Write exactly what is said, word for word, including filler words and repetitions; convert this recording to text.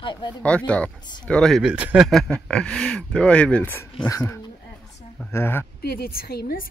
Ej, hvor er det Hold da op. Det var da helt vildt. Det var helt vildt. Søde, altså. Ja. Bliver det trimmet?